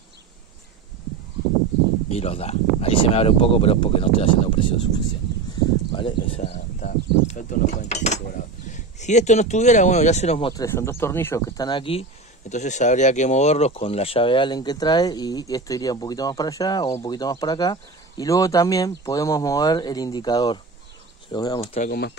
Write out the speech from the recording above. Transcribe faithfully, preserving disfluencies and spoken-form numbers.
Y los da. Ahí se me abre un poco, pero es porque no estoy haciendo presión suficiente, ¿vale? O sea, está perfecto en los cuarenta y cinco grados. Si esto no estuviera, bueno, ya se los mostré, son dos tornillos que están aquí. Entonces habría que moverlos con la llave Allen que trae y esto iría un poquito más para allá o un poquito más para acá. Y luego también podemos mover el indicador. Se los voy a mostrar con más